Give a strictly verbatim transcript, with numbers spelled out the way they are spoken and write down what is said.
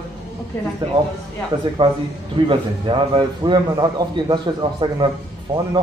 Siehst du Okay, dann geht das, ja. auch, dass wir quasi drüber sind, ja, weil früher, man hat oft die Industrials auch, sage ich mal, vorne noch.